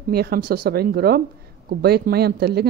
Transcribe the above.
175 جرام، كوباية مية متلجة.